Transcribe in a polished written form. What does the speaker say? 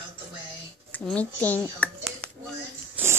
Let me think.